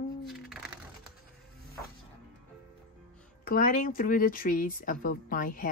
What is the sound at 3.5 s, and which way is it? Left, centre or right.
Speech, left.